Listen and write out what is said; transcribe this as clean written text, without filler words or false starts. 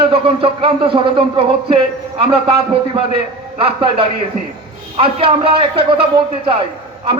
যখন চক্রান্ত ষড়যন্ত্র হচ্ছে, আমরা তার প্রতিবাদে রাস্তায় দাঁড়িয়েছি। আজকে আমরা একটা কথা বলতে চাই। আমরা।